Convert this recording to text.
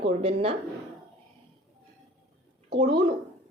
করবেন না, করুন।